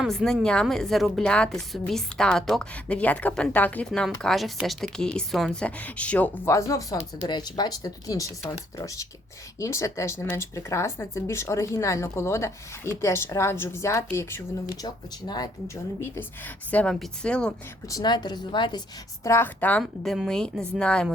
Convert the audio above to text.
Знаннями заробляти собі статок. Дев'ятка пентаклів нам каже все ж таки і сонце, що у вас знов сонце, до речі, бачите, тут інше сонце трошечки. Інше теж не менш прекрасне, це більш оригінальна колода, і теж раджу взяти, якщо ви новичок, починаєте, нічого не бійтесь, все вам під силу, починаєте, розвивайтесь. Страх там, де ми не знаємо.